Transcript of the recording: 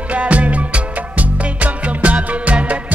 Here comes some Babylon.